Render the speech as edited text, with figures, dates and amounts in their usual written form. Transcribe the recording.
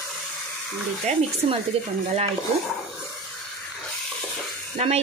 ಒಂದಿತ್ತೆ mix ಮಲ್ತಿಗೆ ತೊಂಗಲ ಆಯ್ತು. ನಮ್ಮ.